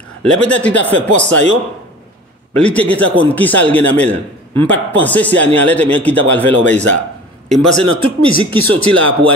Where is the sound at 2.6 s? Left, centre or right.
Centre.